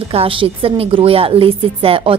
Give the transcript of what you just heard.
Kaši, Crni Gruja, Lisice,